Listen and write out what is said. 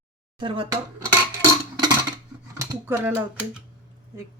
सर्व आता कुकरला लावते. एक.